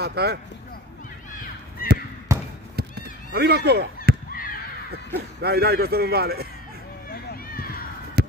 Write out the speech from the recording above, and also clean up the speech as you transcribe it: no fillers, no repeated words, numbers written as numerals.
Eh. Arriva ancora. Dai, dai, questo non vale.